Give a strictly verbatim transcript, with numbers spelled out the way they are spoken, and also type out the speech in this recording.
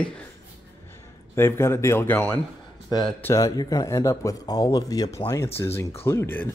They've got a deal going that, uh, you're gonna end up with all of the appliances included.